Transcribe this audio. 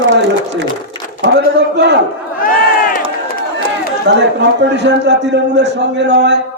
লড়াই হচ্ছে, হবে তো ডোমকল? তাহলে কম্পিটিশনটা তৃণমূলের সঙ্গে নয়।